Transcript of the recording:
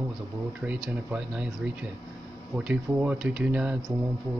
With a World Trade Center Flight 93 check. 424-229-414.